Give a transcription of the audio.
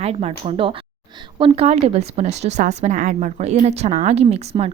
Add ಮಾಡಿಕೊಂಡು ಒಂದು 1/4 table ಸ್ಪೂನಷ್ಟು ಸಾಸಿವೆನ ಆ್ಯಡ್ ಮಾಡ್ಕೊಂಡು ಇದನ್ನು ಚೆನ್ನಾಗಿ ಮಿಕ್ಸ್.